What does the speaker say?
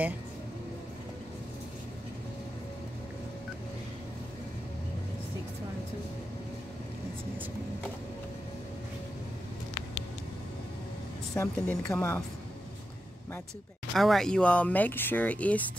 622. Something didn't come off my 2-pack. All right, you all, make sure it's